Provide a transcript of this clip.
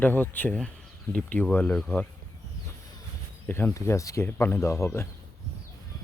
এটা হচ্ছে ডিপ টিউবওয়েলের ঘর। এখান থেকে আজকে পানি দেওয়া হবে।